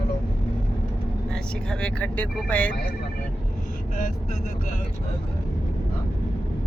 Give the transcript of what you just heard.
नाशिक हवे खड्डे खूप आहेत.